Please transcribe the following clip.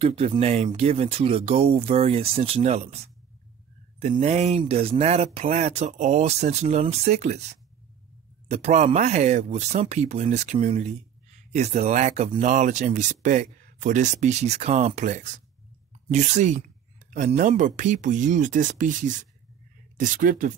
Descriptive name given to the gold variant Citrinellums. The name does not apply to all Citrinellum cichlids. The problem I have with some people in this community is the lack of knowledge and respect for this species complex. You see, a number of people use this species descriptive